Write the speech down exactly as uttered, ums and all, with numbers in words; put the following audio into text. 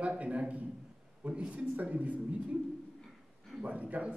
Energie. Und ich sitze dann in diesem Meeting, weil die ganze